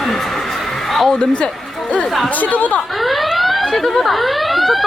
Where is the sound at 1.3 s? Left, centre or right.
Left.